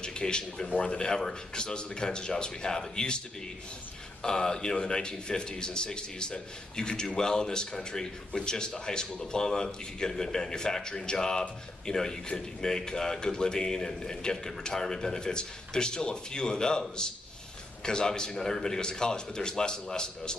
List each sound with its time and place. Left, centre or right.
0.0 s a man's voice: left
4.2 s a man's voice: centre
17.8 s a man's voice: centre